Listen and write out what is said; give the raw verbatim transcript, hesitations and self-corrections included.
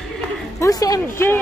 Oh, si M J.